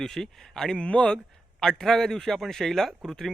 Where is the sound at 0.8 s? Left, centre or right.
Left.